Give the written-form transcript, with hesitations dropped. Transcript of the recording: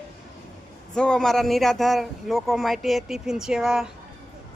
જો અમારા નિરાધાર લોકો માટે ટિફિન સેવા.